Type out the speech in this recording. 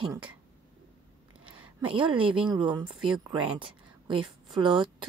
Pink. Make your living room feel grand with floor-to